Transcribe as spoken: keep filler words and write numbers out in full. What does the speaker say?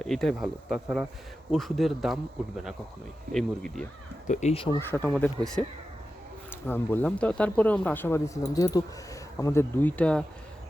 এটাই ভালো। তাছাড়া ওষুধের দাম উঠবে না কখনোই এই মুরগি দিয়ে। তো এই সমস্যাটা আমাদের হয়েছে, আমি বললাম। তো তারপরেও আমরা আশাবাদী ছিলাম, যেহেতু আমাদের দুইটা।